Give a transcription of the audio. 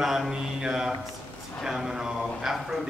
Brani si chiamano Afro.